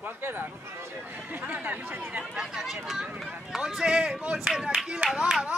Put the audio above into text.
Quant queda? Montse, Montse, tranquil·la, va, va.